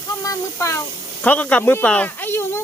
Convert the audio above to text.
เข้ามามือเปล่า เขาก็กลับมือเปล่า ไอ้อยู่มือ